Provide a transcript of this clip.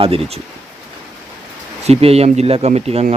ആദരിച്ചു. സിപിഐഎം ജില്ലാ കമ്മിറ്റി അംഗങ്ങൾ.